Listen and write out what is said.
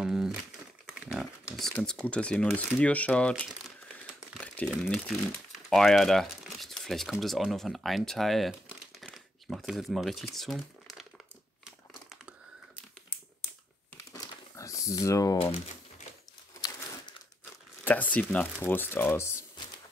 Ja, das ist ganz gut, dass ihr nur das Video schaut. Dann kriegt ihr eben nicht diesen... Oh ja, da. Vielleicht kommt das auch nur von einem Teil. Ich mach das jetzt mal richtig zu. So. Das sieht nach Brust aus.